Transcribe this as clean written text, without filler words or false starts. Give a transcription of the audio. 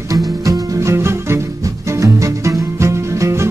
(no speech)